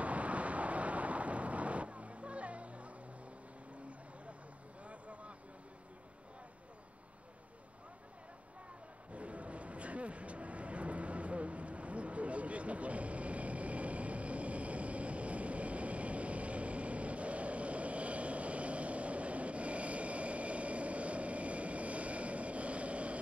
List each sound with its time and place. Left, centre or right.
0.0 s vehicle: right
4.8 s vehicle: right
9.1 s vehicle: right